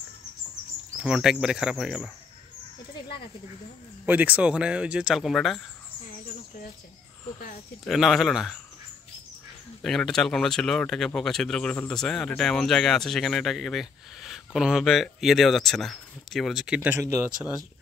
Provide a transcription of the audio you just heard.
মনটা একবারে খারাপ হয়ে গেল। ওই দেখছো ওখানে ওই যে চাল কুমড়াটা নামায় ফেলো না। এখানে একটা চাল কুমড়া ছিল, ওটাকে পোকা ছিদ্র করে ফেলতেছে। আর এটা এমন জায়গা আছে সেখানে এটাকে কোনোভাবে ইয়ে দেওয়া যাচ্ছে না, কি বলছে, কীটনাশক দেওয়া যাচ্ছে না।